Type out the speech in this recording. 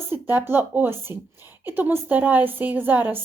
Досить тепла осінь. І тому стараюся їх зараз.